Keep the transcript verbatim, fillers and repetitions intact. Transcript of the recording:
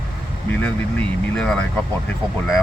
มีเรื่องลิ้นหลีมีเรื่องอะไรก็ปลดให้ครบหมดแล้ว